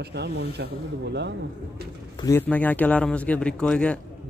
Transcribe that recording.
Mashinani moncha qildi bo'ladimi? Puli yetmagan akalarimizga 1-2 oyga.